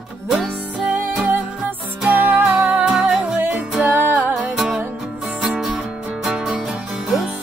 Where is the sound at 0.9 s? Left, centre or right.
Right; by 3.3 s centre.